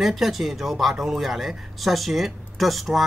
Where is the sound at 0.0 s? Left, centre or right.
Centre.